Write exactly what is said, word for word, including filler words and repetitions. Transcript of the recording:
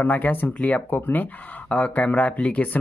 करना क्या है, सिंपली आपको अपने कैमरा एप्लीकेशन।